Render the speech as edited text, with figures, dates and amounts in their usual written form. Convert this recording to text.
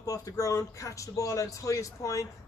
Off the ground, catch the ball at its highest point.